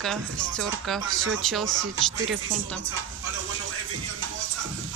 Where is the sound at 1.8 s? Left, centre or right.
Right.